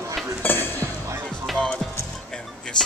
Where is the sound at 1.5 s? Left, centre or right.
Centre.